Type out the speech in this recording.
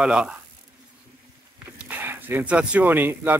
Voilà. Sensazioni, la